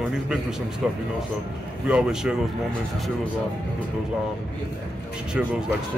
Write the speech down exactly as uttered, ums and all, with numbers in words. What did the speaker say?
And he's been through some stuff, you know, so we always share those moments and share those, um, those, um, share those like stories.